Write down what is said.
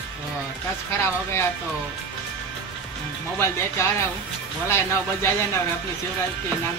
तो टच खराब हो गया तो मोबाइल दे के आ रहा हूँ। बोला है 9 बजे आ जाना अपने शिवराज के नाम।